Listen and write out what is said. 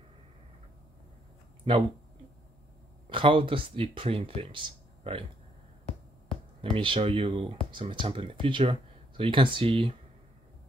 Now, how does it print things, right? Let me show you some example in the future. So you can see.